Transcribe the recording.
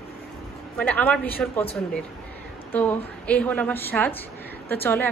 মানে আমার ভীষণ পছন্দের। তো এই হলো আমার সাজ। তো চলো।